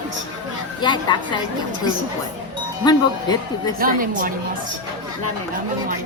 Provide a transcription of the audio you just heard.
ยายตักใส่เก็บเพิ่มขวดมันบ่เผ็ดที่ไปใส่ ラーメンもあります。ラーメンもあり。